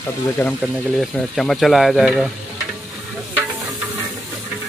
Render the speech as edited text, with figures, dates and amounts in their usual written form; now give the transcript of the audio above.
अब इसे गर्म करने के लिए इसमें चम्मच चलाया जाएगा।